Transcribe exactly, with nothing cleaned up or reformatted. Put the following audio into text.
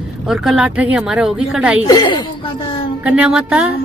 और कल आठ की हमारे होगी कढ़ाई कन्या माता।